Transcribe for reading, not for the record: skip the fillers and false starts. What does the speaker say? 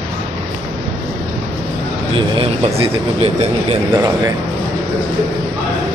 ये है मस्जिद क़िबलतैन के अंदर आ गए।